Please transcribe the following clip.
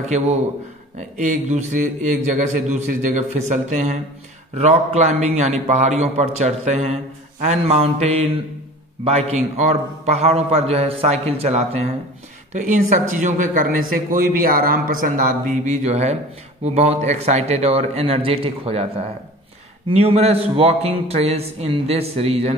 कि वो एक जगह से दूसरी जगह फिसलते हैं। रॉक क्लाइंबिंग यानी पहाड़ियों पर चढ़ते हैं, and mountain biking और पहाड़ों पर जो है साइकिल चलाते हैं। तो इन सब चीज़ों के करने से कोई भी आराम पसंद आदमी भी जो है वो बहुत एक्साइटेड और एनर्जेटिक हो जाता है। Numerous walking trails in this region।